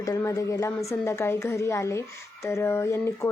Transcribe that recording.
हॉस्पिटलमध्ये गेला. मग संध्याकाळी घरी आले तर यांनी.